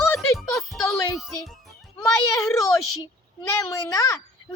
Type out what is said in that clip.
Ходить по столиці, має гроші, не мина.